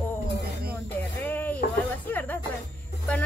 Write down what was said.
Monterrey o algo así, ¿verdad? Para no